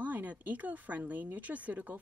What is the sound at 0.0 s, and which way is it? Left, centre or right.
Speech, right.